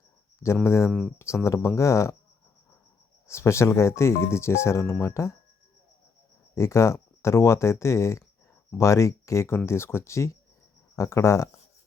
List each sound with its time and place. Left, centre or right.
0.4 s speech: left
0.9 s speech: centre
1.5 s speech: left
3.2 s speech: left
6.5 s speech: left